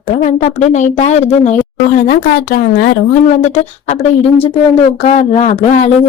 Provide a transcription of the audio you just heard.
அப்புறம் வந்துட்டு அப்படியே நைட் ஆயிருது. நைட் ரோஹனை தான் காட்டுறாங்க. ரோஹன் வந்துட்டு அப்படியே இடிஞ்சு போய் வந்து உட்காடுறான். அப்படியே அழுது.